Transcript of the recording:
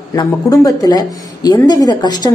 நம்ம குடும்பத்துல எந்தவித கஷ்டம்.